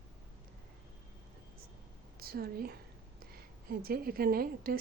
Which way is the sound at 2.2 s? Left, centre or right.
Right.